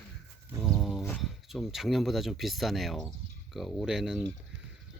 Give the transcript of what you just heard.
좀 작년보다 좀 비싸네요. 올해는.